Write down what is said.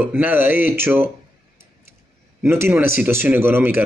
Nada hecho, no tiene una situación económica.